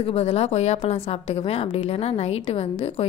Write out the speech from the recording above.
அதுக்கு பதிலாக கொய்யாப்பழம் சாப்பிட்டுக்குவேன். அப்படி இல்லைன்னா நைட்டு வந்து.